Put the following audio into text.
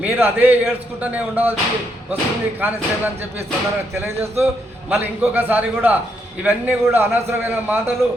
మీరు అదే ఏడ్చుకుంటూనే ఉండవలసి వస్తుంది కానిస్టేబుల్ అని చెప్పి సందర్భంగా తెలియజేస్తూ, మళ్ళీ ఇంకొకసారి కూడా ఇవన్నీ కూడా అనవసరమైన మాటలు.